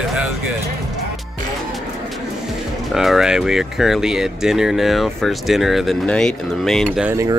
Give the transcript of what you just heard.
That was good. All right, we are currently at dinner now. First dinner of the night in the main dining room.